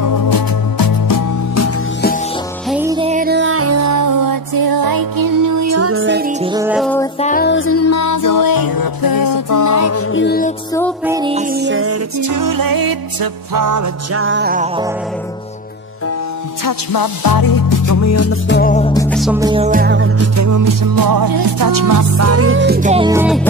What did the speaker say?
Hey there, Delilah, what's it like in New York City? You're 1,000 miles away, girl, tonight you look so pretty. I said it's too late to apologize. Touch my body, throw me on the floor, wrestle me around, play with me some more. Touch my body, throw me on the